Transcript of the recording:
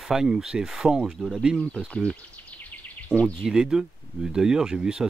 Fagnes ou c'est Fange de l'Abîme, parce que on dit les deux. D'ailleurs, j'ai vu ça.